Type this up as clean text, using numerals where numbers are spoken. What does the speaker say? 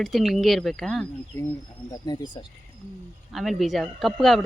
2 ತಿಂಗಳು ಹಿಂಗೆ ಇರಬೇಕಾ? ಒಂದು ತಿಂಗಳು, ಒಂದು 15 ದಿವಸ ಅಷ್ಟೇ. ಆಮೇಲೆ ಬೀಜ ಕಪ್ಪಗಾಗ್ಬಿಡ್ತದೆ.